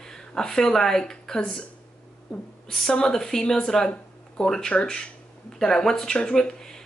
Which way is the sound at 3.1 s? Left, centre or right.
Centre.